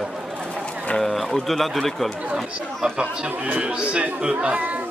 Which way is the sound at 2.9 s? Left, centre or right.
Right.